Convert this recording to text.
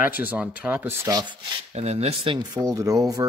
Hatches on top of stuff, and then this thing folded over.